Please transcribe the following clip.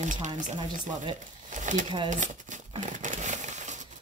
Times, and I just love it because